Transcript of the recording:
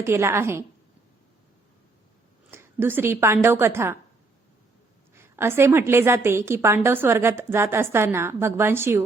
केला आहे. दुसरी पांडव कथा. असे म्हटले जाते की पांडव स्वर्गात जात असताना भगवान शिव.